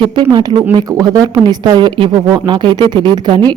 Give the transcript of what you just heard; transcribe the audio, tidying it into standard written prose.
చెప్పే మాటలు మీకు ఓదార్పునిస్తాయో ఇవ్వవో నాకైతే తెలియదు, కానీ